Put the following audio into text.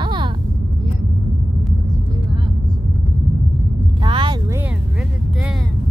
Yeah, you've got some new house. Guys, we're in Riverton.